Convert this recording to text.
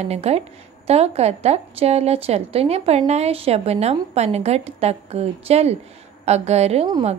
पनघट, त क तक, च ल चल। तो इन्हें पढ़ना है शबनम पनघट तक चल, अगर।